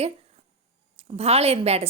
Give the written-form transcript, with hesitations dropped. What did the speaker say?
ಭಾಳ ಏನು ಬ್ಯಾಡ.